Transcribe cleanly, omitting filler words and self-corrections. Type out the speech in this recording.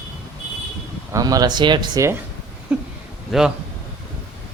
અમારા શેઠ છે જો.